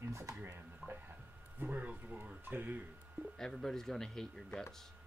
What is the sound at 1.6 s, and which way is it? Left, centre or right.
Speech, right.